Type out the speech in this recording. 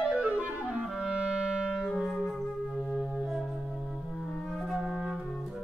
(no speech)